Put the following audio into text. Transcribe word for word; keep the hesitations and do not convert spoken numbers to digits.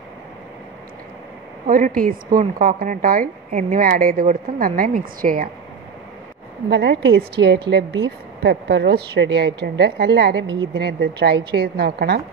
ഒരു teaspoon coconut oil എന്നിവ add ചെയ്ത് കൊടുത്ത് നന്നായി മിക്സ് ചെയ്യാം. വളരെ ടേസ്റ്റി ആയിട്ടുള്ള beef pepper roast ready ആയിട്ടുണ്ട്. എല്ലാവരും ഈദിനെ ഇത് ട്രൈ ചെയ്ത് നോക്കണം.